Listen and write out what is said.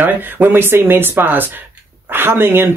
When we see med spas humming in